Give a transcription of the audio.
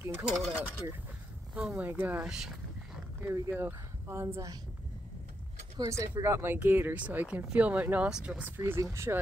Cold out here. Oh my gosh. Here we go. Banzai. Of course I forgot my gaiter so I can feel my nostrils freezing shut.